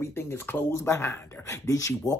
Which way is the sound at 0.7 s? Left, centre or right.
Left.